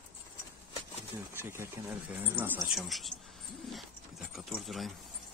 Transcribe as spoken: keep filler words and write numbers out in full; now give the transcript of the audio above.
Video çekerken el frenimizi nasıl açıyormuşuz? Bir dakika durdurayım.